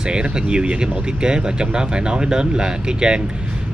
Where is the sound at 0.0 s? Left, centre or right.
Right.